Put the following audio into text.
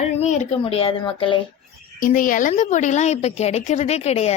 யாருமே இருக்க முடியாது மக்களே. இந்த எலந்த பொடிலாம் இப்போ கிடைக்கிறதே கிடையாது.